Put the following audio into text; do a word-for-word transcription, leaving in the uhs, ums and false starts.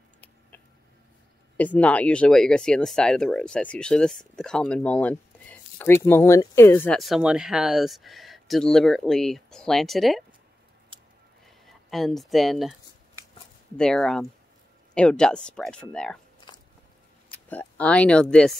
is not usually what you're gonna see on the side of the roads. That's usually this, the common mullein. Greek mullein is that someone has deliberately planted it, and then their, um, it does spread from there. But I know this.